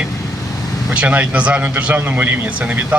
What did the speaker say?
Хоча навіть на загальнодержавному рівні це не вітало.